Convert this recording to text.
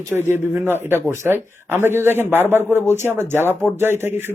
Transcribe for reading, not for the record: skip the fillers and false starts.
দিয়ে বিভিন্ন এটা করছে, রাইট? আমরা কিন্তু দেখেন বারবার করে বলছি, আমরা জেলা পর্যায় থেকে শুরু।